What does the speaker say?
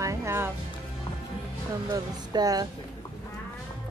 I have some little stuff.